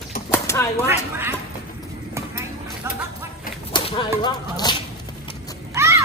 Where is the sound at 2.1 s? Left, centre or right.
Centre.